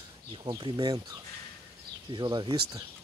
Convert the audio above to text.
De comprimento. Tijolo à vista.